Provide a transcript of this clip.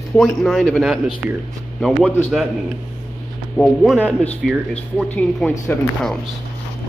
0.9 of an atmosphere. Now what does that mean? Well, one atmosphere is 14.7 pounds.